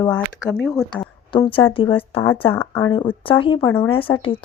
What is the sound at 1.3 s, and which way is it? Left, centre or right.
Speech, left.